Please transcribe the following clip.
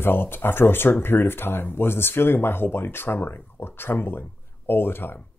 Developed after a certain period of time was this feeling of my whole body tremoring or trembling all the time.